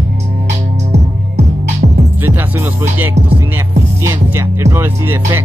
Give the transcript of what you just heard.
Retraso en los proyectos, ineficiencia, errores y defectos.